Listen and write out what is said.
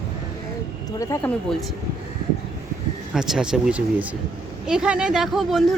ধরে থাক, আমি বলছি। আচ্ছা আচ্ছা, বুঝেছি বুঝেছি। এখানে দেখো বন্ধুরা।